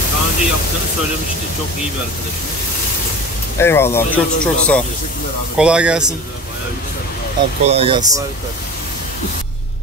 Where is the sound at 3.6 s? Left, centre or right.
Centre.